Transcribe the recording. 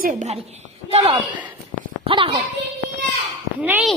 से बारी। चलो अब खड़ा हो। नहीं।